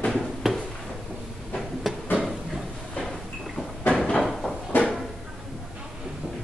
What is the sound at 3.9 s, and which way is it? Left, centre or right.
Cupboard open or close, left.